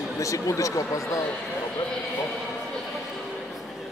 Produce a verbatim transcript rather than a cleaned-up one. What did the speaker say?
На секундочку опоздал.